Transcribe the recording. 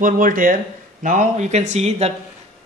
Volt here. Now you can see the